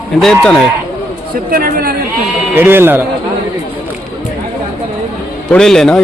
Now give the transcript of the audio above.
ఎంత చెప్తాను? 7,500. పొడేళ్ళేనా?